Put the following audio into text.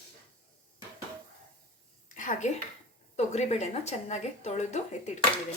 ಹಾಗೆ ತೊಗರಿಬೇಳೆನ ಚೆನ್ನಾಗಿ ತೊಳೆದು ಎತ್ತಿಟ್ಕೊಂಡಿದ್ದೀನಿ.